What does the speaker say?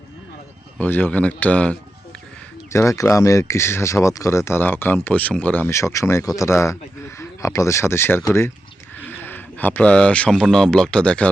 ওই যে ওখানে একটা, যারা গ্রামের কৃষি চাষাবাদ করে তারা অক্লান্ত পরিশ্রম করে। আমি সবসময় এই কথাটা আপনাদের সাথে শেয়ার করি। আপনারা সম্পূর্ণ ব্লগটা দেখার।